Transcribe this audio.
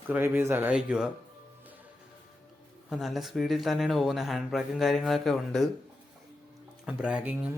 Subscribe ചെയ്ത് സഹായിക്കുക. നല്ല സ്പീഡിൽ തന്നെയാണ് പോകുന്നത്. ഹാൻഡ് ബ്രേക്കും കാര്യങ്ങളൊക്കെ ഉണ്ട്. ബ്രേക്കിങ്ങും.